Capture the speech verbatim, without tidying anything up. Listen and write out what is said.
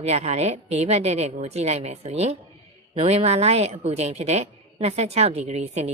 ပြထားတဲ့ဘေးဘက်တည့်တည့်ကိုကြည့်လိုက်မယ်ဆိုရင်နိုဝင်ဘာလရဲ့အပူချိန်ဖြစ်တဲ့နှစ်ဆယ့်ခြောက်ဒီဂရီစင်တီ